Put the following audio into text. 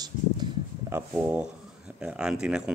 Από αν την έχουν.